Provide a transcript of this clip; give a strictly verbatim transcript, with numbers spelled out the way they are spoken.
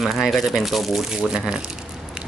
มาให้ก็จะเป็นตัวบลูทูธนะฮะ